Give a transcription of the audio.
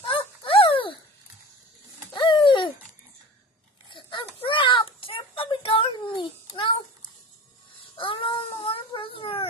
I'm trapped. You're probably going me. No. Oh no, no, prisoner.